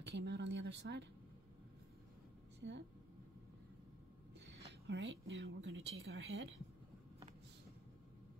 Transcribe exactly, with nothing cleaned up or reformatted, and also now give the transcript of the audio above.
Came out on the other side. See that? All right, now we're gonna take our head.